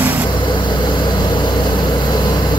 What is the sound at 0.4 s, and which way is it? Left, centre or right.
Vehicle, centre.